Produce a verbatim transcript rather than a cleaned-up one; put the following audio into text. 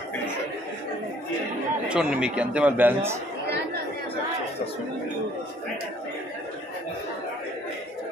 చూడండి మీకు ఎంత ఇవ్వాలి బ్యాలెన్స్.